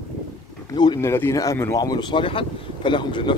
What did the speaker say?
نقول إن الذين آمنوا وعملوا صالحا فلهم جنات.